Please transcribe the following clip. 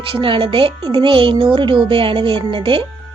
സെക്ഷനാണിത്. ഇതിന് 700 രൂപയാണ് വരുന്നത്.